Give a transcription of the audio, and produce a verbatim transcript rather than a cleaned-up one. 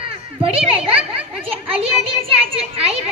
बडी बेगम म्हणजे अली आदिलशहाची आई.